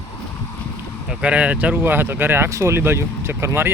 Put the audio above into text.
તો ઘરે ચરવા તો ઘરે હાંકશું, ઓલી બાજુ ચક્કર મારી.